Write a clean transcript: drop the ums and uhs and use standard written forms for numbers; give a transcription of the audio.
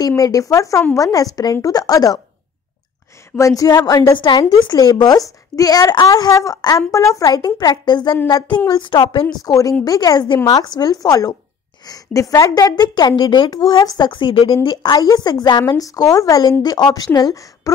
may differ from one aspirant to the other. Once you have understand the syllabus, there are have ample of writing practice, then nothing will stop in scoring big as the marks will follow. The fact that the candidate who have succeeded in the IAS exam and score well in the optional